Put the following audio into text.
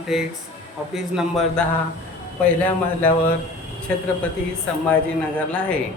Tex, office number 10, पहिल्या मजल्यावर, छत्रपती संभाजीनगरला आहे.